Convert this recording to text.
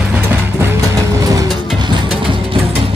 (no speech)